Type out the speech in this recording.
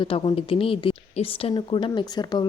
ತಗೊಂಡಿದ್ದೀನಿ. ಇದು ಇಷ್ಟನ್ನು ಕೂಡ ಮಿಕ್ಸರ್ ಬೌಲ್.